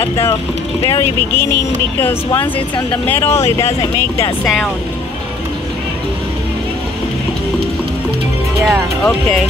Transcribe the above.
At the very beginning, because once it's in the middle, it doesn't make that sound. Yeah, okay.